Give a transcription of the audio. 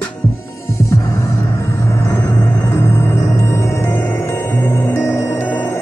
(no speech)